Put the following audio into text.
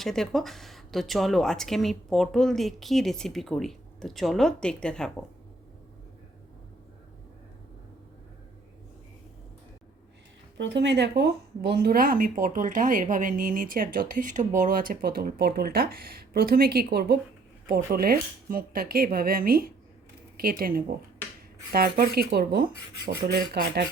দেখো। তো চলো আজকে আমি পটল দিয়ে কি রেসিপি করি, তো চলো দেখতে থাকো। প্রথমে দেখো বন্ধুরা, আমি পটলটা এভাবে নিয়ে নিয়েছি, আর যথেষ্ট বড় আছে পটলটা। প্রথমে কি করব, পটলের মুখটাকে এভাবে আমি কেটে নেব। তারপর কি করব, পটলের গাটা।